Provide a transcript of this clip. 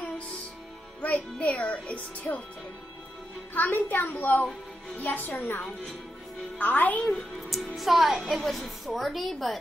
Right there is tilted. Comment down below, yes or no. I thought it was authority, but